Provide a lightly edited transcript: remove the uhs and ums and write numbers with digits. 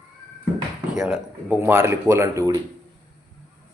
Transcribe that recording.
खेळा बघ, मारली कोलांटी उडी.